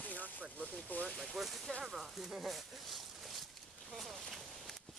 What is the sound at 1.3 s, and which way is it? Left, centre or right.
Speech, centre.